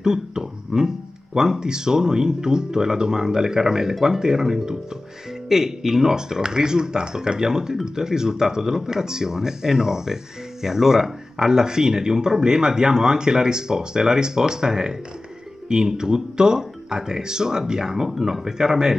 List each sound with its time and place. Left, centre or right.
0.0 s speech: centre